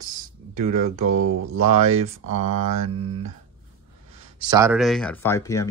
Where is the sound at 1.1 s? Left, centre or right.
Right.